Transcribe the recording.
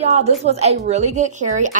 Y'all, this was a really good carry.